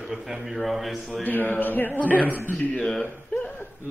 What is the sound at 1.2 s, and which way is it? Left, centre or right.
A man's voice, left.